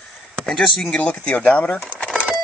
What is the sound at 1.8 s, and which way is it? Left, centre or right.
Cash register, left.